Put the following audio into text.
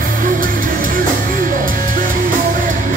The wages is evil, but evil is.